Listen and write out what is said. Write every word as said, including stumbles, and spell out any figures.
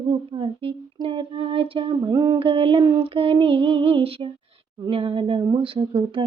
Roopa Vighnaraja Mangalam Ganesha జ్ఞానముసగు.